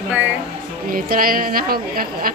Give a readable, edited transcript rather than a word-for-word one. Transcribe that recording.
Ber. Try na ako.